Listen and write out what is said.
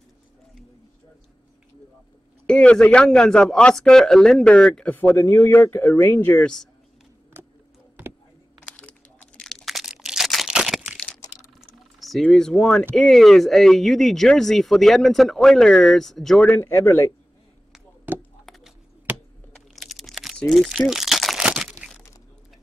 Is a Young Guns of Oscar Lindberg for the New York Rangers. Series 1 is a UD jersey for the Edmonton Oilers, Jordan Eberle. Series 2.